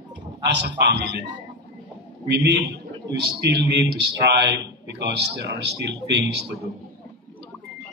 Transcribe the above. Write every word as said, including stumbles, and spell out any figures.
As a family, we need, we still need to strive because there are still things to do.